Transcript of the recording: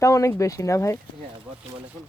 অনেক বেশি না ভাই? হ্যাঁ, বর্তমানে এখন।